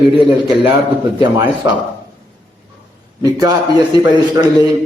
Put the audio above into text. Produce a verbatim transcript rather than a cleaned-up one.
വീഡിയോയിലേക്ക് എല്ലാവർക്കും ഹൃദ്യമായ സ്വാഗതം. മിക്ക P S C പരീക്ഷകളിലെയും.